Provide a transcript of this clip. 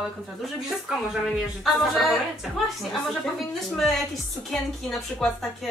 Kontra duży biust. Wszystko możemy mierzyć. A może właśnie, a może powinnyśmy jakieś sukienki na przykład takie.